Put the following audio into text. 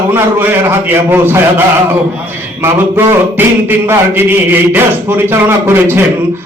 ওনার রুহের হাদিয়া পৌঁছায়া দাও। মাবুদ গো, তিনবার যিনি এই দেশ পরিচালনা করেছেন,